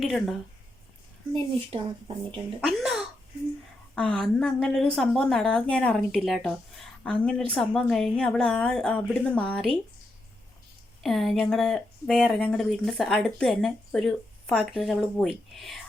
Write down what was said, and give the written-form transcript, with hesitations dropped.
കണ്ടിട്ടുണ്ടോ? അന്ന് എന്നെ ഇഷ്ടമാണെന്നൊക്കെ പറഞ്ഞിട്ടുണ്ട്. അന്നോ? ആ, അന്ന് അങ്ങനെ ഒരു സംഭവം അത് ഞാൻ അറിഞ്ഞിട്ടില്ല കേട്ടോ. അങ്ങനെ ഒരു സംഭവം കഴിഞ്ഞ് അവൾ അവിടുന്ന് മാറി ഞങ്ങളുടെ വീടിന്റെ അടുത്ത് തന്നെ ഒരു ഫാക്ടറിയിൽ അവൾ പോയി.